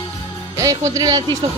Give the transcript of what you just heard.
Έχω τρελαθεί στο.